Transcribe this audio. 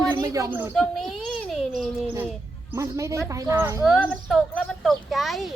ไม่ยอมหลุด ตรงนี้นี่นี่นี่นี่ มันไม่ได้ไปไหน เออ มันตกแล้วมันตกใจ